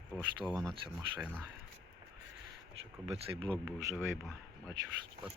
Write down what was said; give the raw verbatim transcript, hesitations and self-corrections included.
Влаштована ця машина. Щоб аби цей блок був живий, бо бачу, що.